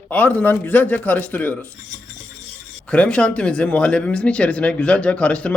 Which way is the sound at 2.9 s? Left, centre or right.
Centre.